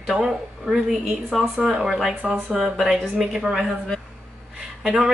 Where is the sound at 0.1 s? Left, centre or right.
Centre.